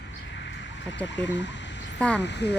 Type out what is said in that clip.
ก็จะเป็นสร้างเพื่อ